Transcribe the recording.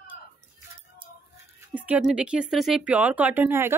इसके बाद में देखिए इस तरह से प्योर कॉटन आएगा।